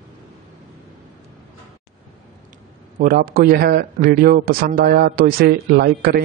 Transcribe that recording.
और आपको यह वीडियो पसंद आया तो इसे लाइक करें।